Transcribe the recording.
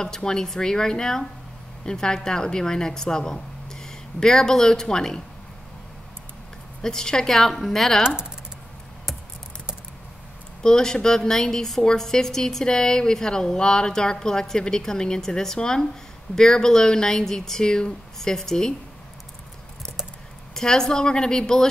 23 right now. In fact, that would be my next level. Bear below 20. Let's check out Meta. Bullish above 94.50 today. We've had a lot of dark pool activity coming into this one. Bear below 92.50. Tesla, we're going to be bullish.